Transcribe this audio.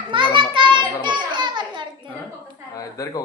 ఇద్దరికి.